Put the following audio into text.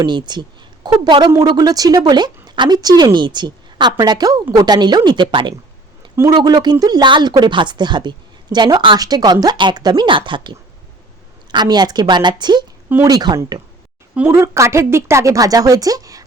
নিয়েছি। খুব বড় মুড়োগুলো ছিল বলে আমি চিড়ে নিয়েছি, আপনারা কেউ গোটা নিলেও নিতে পারেন। মুড়োগুলো কিন্তু লাল করে ভাজতে হবে, যেন আষ্টে গন্ধ একদমই না থাকে। আমি আজকে বানাচ্ছি মুড়ি ঘন্ট। মুড়োর কাঠের দিকটা আগে ভাজা হয়েছে।